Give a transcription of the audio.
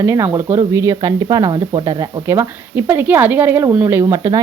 நான் உங்களுக்கு ஒரு வீடியோ கண்டிப்பாக நான் வந்து போட்டுடுறேன். ஓகேவா? இப்போதைக்கு அதிகாரிகள் உள்நுழைவு மட்டும்தான்.